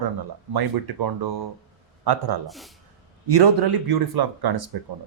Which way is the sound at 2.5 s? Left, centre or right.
Centre.